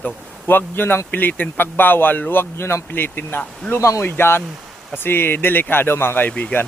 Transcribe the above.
Huwag nyo nang pilitin. Pag bawal, huwag nyo nang pilitin na lumangoy dyan. Kasi delikado, mga kaibigan.